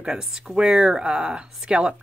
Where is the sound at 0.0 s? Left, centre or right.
Centre.